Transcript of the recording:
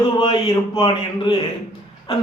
ஏதுவாய் இருப்பான் என்று.